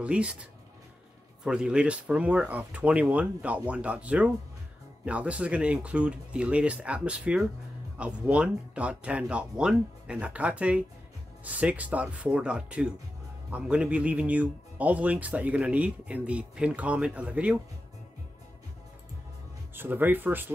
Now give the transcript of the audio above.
Released for the latest firmware of 21.1.0. Now this is going to include the latest Atmosphere of 1.10.1 and Hekate 6.4.2. I'm going to be leaving you all the links that you're going to need in the pinned comment of the video. So the very first